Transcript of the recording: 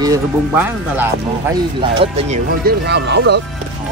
Buôn bán người ta làm mà phải là ít là nhiều thôi chứ sao lỗ được.